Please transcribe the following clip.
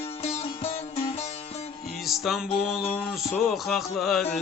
İstanbul'un sokakları.